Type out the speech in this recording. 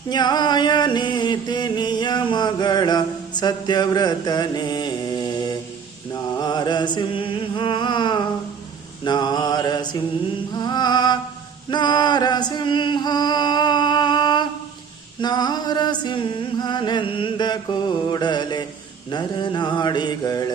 ನ್ಯಾಯ ನೀತಿ ನಿಯಮಗಳ ಸತ್ಯವ್ರತನೇ ನಾರಸಿಂಹ ನಾರಸಿಂಹ ನಾರಸಿಂಹ. ನಾರಸಿಂಹನೆಂದ ಕೂಡಲೇ ನರನಾಡಿಗಳ.